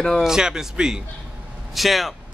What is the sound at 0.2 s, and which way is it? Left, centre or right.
Speech, centre.